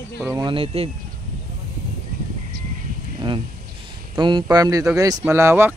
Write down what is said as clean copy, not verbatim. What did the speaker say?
Puro mga native. Ayan. Itong farm dito guys, malawak.